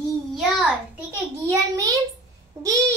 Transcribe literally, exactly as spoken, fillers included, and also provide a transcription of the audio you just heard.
Gear, ठीक है, gear means.